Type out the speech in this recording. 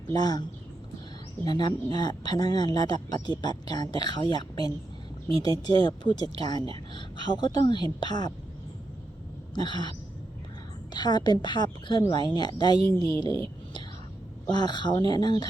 ล่าง ระดับงานพนักงานระดับปฏิบัติการ แต่เขาอยากเป็น manager ผู้จัดการเนี่ยเขาก็ต้องเห็นภาพ นะคะ ถ้าเป็นภาพเคลื่อนไหวเนี่ยได้ยิ่งดีเลย ว่าเขาเนี่ยนั่ง